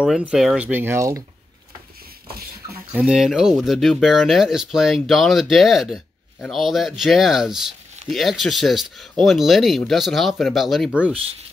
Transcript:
Ren Fair is being held. And then, oh, the new Baronet is playing Dawn of the Dead and all that jazz. The Exorcist. Oh, and Lenny with Dustin Hoffman about Lenny Bruce.